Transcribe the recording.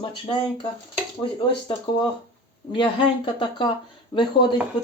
Смачненька, ось такого м'ягенька така виходить.